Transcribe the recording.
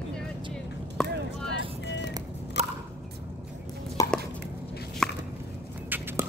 0, 2, 1.